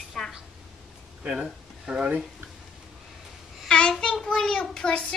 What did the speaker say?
Anna or Ani? I think when you push